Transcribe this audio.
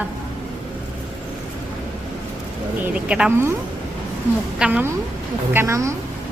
എടുക്കണം, മുക്കണം മുക്കണം.